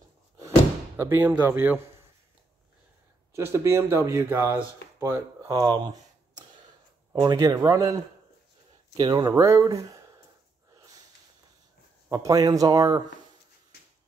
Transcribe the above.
A BMW. Just a BMW, guys. But I want to get it running, get it on the road. My plans are